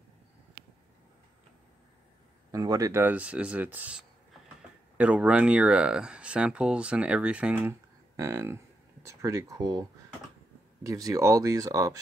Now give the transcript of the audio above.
And what it does is it'll run your samples and everything, and it's pretty cool. Gives you all these options.